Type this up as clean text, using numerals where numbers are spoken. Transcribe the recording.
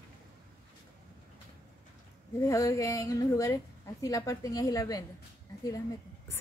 Yo he fijado que en unos lugares así la parten y así la venden. Así las meten.